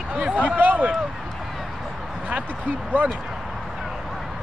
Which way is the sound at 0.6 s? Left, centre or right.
Right.